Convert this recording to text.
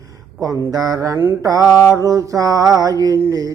కొందరంటారు సాయిని.